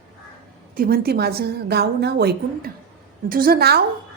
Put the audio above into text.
ती म्हणती, माझं गाव ना वैकुंठ, तुझं नाव?